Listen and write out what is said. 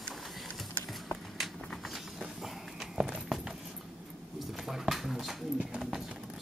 Where's the plate from the screen?